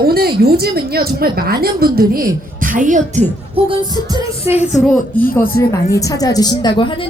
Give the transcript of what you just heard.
오늘 요즘은요 정말 많은 분들이 다이어트 혹은 스트레스 해소로 이것을 많이 찾아주신다고 하는.